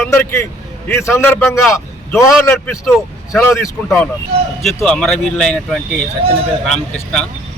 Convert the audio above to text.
అందరికీ ఈ సందర్భంగా జోహార్లు అర్పిస్తూ సెలవు తీసుకుంటా ఉన్నాను. విద్యుత్ అమరవీరులైనటువంటి సత్తెనపల్లి రామకృష్ణ,